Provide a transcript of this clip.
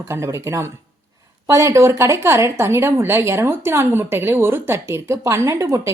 கண்டுபிடிக்கணும். 18. ஒரு கடைக்காரர் தன்னிடம் உள்ள 204 முட்டைகளை ஒரு தட்டிற்கு 12 முட்டை.